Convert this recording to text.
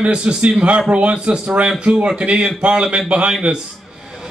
Minister Stephen Harper wants us to ram through our Canadian Parliament behind us.